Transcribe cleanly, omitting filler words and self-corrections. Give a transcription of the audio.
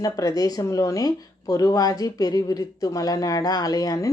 ప్రదేశంలోనే పొరువాజి పెరువిరుత్తు మలనాడ ఆలయాన్ని.